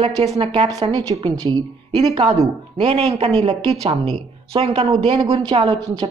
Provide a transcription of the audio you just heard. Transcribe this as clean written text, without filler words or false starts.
Collect చేసిన caps అన్నీ చూపించి, ఇది కాదు నేనే ఇంకా నీ లక్కీ చామ్ని, సో ఇంకా నువ్వు దేని గురించి ఆలోచించ.